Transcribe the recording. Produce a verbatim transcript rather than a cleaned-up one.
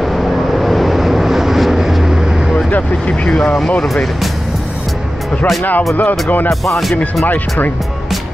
So it definitely keeps you uh, motivated. Because right now I would love to go in that pond and get me some ice cream.